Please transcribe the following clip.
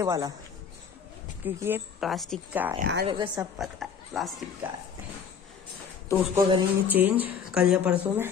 वाला, क्योंकि ये प्लास्टिक का है यार, मेरे को सब पता है प्लास्टिक का है। तो उसको करेंगे चेंज कल या परसों में।